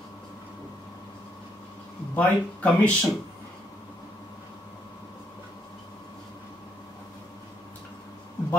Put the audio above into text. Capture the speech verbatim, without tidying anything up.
By commission.